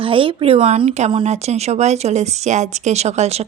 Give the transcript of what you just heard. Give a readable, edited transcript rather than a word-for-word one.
Hi everyone, কেমন আছেন সবাই? চলে এসেছি আজকে সকাল সকাল।